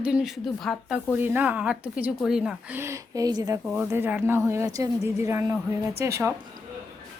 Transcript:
দিন শুধু ভাতটা করি না, আর তো কিছু করি না। এই যে দেখো ওদের রান্না হয়ে গেছে, দিদির রান্না হয়ে গেছে সব।